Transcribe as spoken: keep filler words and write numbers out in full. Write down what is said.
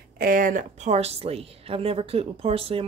And parsley. I've never cooked with parsley in